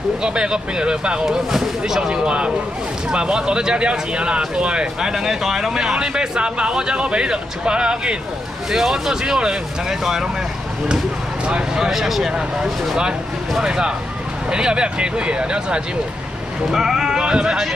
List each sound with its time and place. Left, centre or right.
0.2 s speech: centre
1.2 s speech: centre
5.1 s speech: centre
8.7 s speech: centre
11.4 s speech: right
11.8 s speech: centre
16.7 s speech: centre